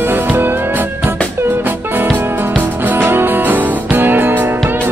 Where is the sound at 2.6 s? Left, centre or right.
Right.